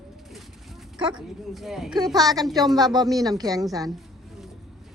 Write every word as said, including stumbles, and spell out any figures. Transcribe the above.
เขา อันนี้เพิ่งแช่ คือพากันจมว่าบ่มีน้ำแข็งสัน